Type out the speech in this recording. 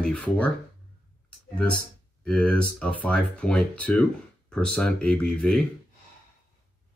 This is a 5.2% ABV.